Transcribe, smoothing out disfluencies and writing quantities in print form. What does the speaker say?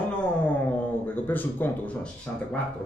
Perché ho perso il conto, sono 64.